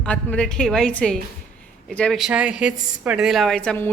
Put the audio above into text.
आतमध्ये ठेवायचे, याच्यापेक्षा हेच पडदे लावायचा.